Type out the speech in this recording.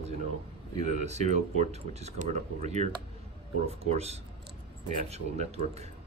You know, either the serial port, which is covered up over here, or of course the actual network.